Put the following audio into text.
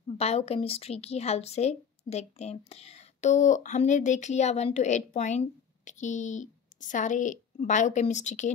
Biochemistry की help से देखते हैं। तो हमने देख लिया 1 to 8 point की सारे बायोकेमिस्ट्री के।